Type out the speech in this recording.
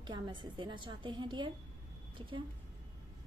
क्या मैसेज देना चाहते हैं डियर, ठीक है।